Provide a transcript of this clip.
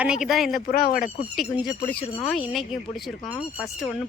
அன்னைக்கு தான் இந்த புறாவோட குட்டி குஞ்சு பிடிச்சிருந்தோம். இன்றைக்கி பிடிச்சிருக்கோம். ஃபஸ்ட்டு ஒன்று.